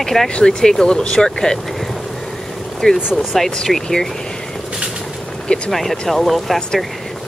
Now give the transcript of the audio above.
I could actually take a little shortcut through this little side street here, get to my hotel a little faster.